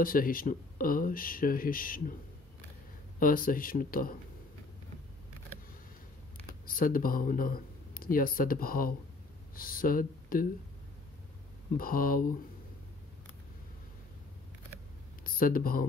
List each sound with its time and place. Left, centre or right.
0.0 s speech: left
3.2 s speech: left
6.4 s speech: left
11.7 s speech: left
15.2 s speech: left